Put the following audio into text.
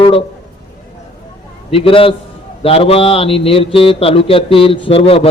दिग्रस, दारव्हा आणि नेरचे तालुक्यातील सर्व.